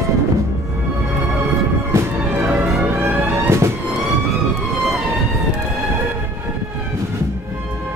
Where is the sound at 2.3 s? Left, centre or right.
Centre.